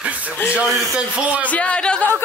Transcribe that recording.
Die zou je de tent vol hebben. Ja, dat wou ik.